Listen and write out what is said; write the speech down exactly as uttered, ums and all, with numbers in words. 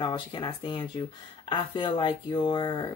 all. She cannot stand you. I feel like your